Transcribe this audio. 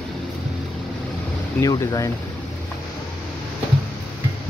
New design.